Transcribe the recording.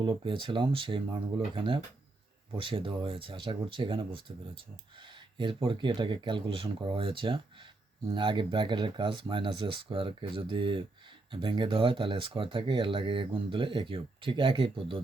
পেয়েছিলাম, সেই মানগুলো এখানে বসিয়ে দেওয়া হয়েছে। আশা করছি এখানে বুঝতে পেরেছ। এরপর কি এটাকে ক্যালকুলেশন করা হয়েছে। আগে ব্র্যাকেটের কাজ, মাইনাস স্কোয়ারকে যদি ভেঙে দেওয়া হয় তাহলে স্কোয়ার থাকে, এর লাগে এ গুণ দিলে এ কিউব, ঠিক একই পদ্ধতি।